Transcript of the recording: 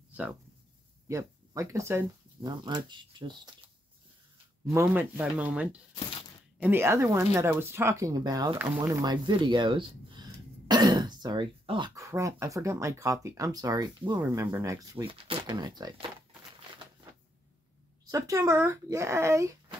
So, yep, like I said, not much, just moment by moment. And the other one that I was talking about on one of my videos, sorry, oh crap, I forgot my coffee. I'm sorry, we'll remember next week. What can I say? September, yay!